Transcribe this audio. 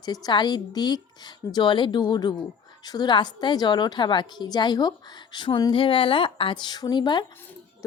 চারিদিক জলে ডুবু ডুবু, শুধু রাস্তায় জল ওঠা বাকি। যাই হোক, সন্ধেবেলা আজ শনিবার। তো।